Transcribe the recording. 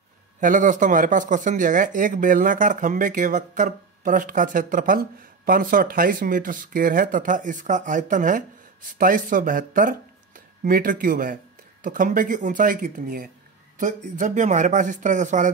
Hello दोस्तों, हमारे पास question दिया गया है, एक बेलनाकार खंबे के वक्र पृष्ठ का क्षेत्रफल 528 मीटर स्क्वायर है तथा इसका आयतन है 2772 मीटर क्यूब है, तो खंबे की ऊंचाई कितनी है? तो जब भी हमारे पास इस तरह का सवाल है।